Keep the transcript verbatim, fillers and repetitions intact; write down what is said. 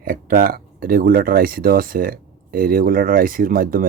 একটা রেগুলেটর আইসি দেওয়া আছে। এই রেগুলেটর আইসির মাধ্যমে।